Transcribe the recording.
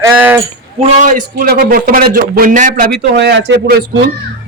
পুরো স্কুল এখন বর্তমানে বন্যায় প্লাবিত হয়ে আছে পুরো স্কুল।